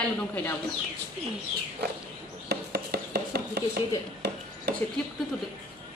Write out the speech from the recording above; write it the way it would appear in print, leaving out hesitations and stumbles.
आलु दंखायो दा आब'ना। संख्रिखौ एसे होदो, एसे क्लिप दोनथ'दो।